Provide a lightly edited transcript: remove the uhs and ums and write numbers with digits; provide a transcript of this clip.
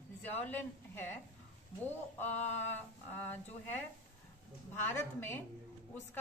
ज़ियाओलिन है वो जो है भारत में उसका।